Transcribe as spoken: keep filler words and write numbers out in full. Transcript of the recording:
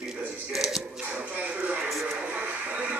Because he's gay. I'm trying to figure out where you're.